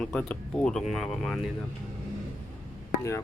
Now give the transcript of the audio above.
ก็จะปูดออกมาประมาณนี้นะครับ เนี่ยครับ